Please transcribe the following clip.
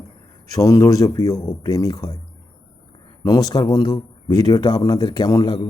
সৌন্দর্যপ্রিয় ও প্রেমিক হয়। নমস্কার বন্ধু, ভিডিওটা আপনাদের কেমন লাগলো?